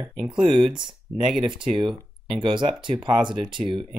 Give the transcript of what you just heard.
includes negative 2 and goes up to positive 2,